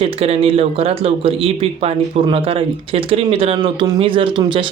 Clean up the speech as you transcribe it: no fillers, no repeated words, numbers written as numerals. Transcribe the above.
शेतकऱ्यांनी लवकरात लवकर ई पीक पाहणी पूर्ण करावी. शेतकरी मित्रांनो, तुम्ही जर तुमच्या